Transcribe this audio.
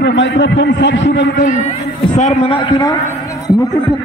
ᱢᱟᱭᱠᱨᱳᱯᱷᱳᱱ ᱥᱟᱵ ᱥᱩᱨ ᱨᱮ ᱢᱤᱫᱴᱮᱱ ᱥᱟᱨ ᱢᱮᱱᱟᱜ ᱠᱤᱱᱟ, ᱱᱩᱠᱤᱱ ᱴᱷᱮᱱ।